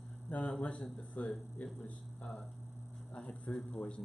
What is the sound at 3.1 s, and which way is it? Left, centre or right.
Speech, left.